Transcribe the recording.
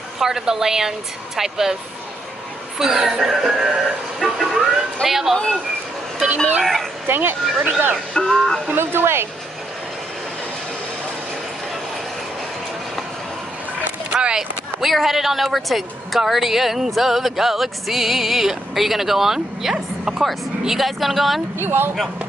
Part of the land type of food. They have a... Did he move? Dang it, where'd he go? He moved away. All right, we are headed on over to Guardians of the Galaxy. Are you going to go on? Yes. Of course. You guys going to go on? You won't. No.